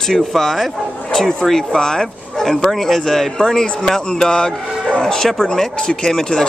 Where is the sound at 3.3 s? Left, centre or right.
Centre.